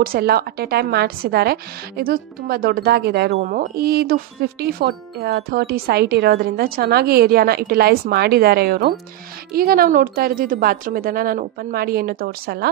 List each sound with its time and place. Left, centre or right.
0.0 s speech: right
3.3 s speech: right